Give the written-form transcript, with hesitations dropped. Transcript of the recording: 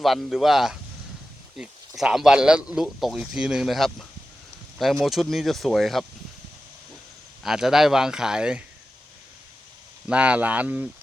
วันหรือว่า อีก3 วันแล้วลุตกอีกทีหนึ่งนะครับ แตงโมชุดนี้จะสวยครับ อาจจะได้วางขาย หน้าร้าน